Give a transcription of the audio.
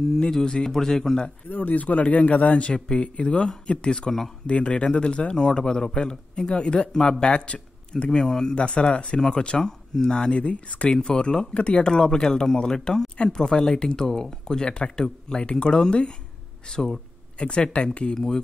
అన్నీ చూసి ఇప్పుడు చేయకుండా ఏదో ఒకటి తీసుకోవాలి అడిగాం కదా అని చెప్పి ఇదిగో ఇది తీసుకున్నాం. దీని రేట్ ఎంతో తెలుసా? 110 రూపాయలు. ఇంకా ఇదే మా బ్యాచ్. ఇంతకు మేము దసరా సినిమాకి వచ్చాం, నానిది స్క్రీన్ 4లో. ఇంకా థియేటర్ లోపలికి వెళ్ళడం మొదలెట్టాం. అండ్ ప్రొఫైల్ లైటింగ్తో కొంచెం అట్రాక్టివ్ లైటింగ్ కూడా ఉంది. సో ఎగ్జాక్ట్ టైంకి మూవీ.